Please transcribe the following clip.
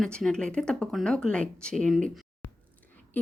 నచ్చినట్లయితే తప్పకుండా ఒక లైక్ చేయండి.